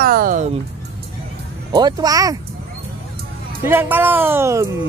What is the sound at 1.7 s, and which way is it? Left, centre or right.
Speech, centre.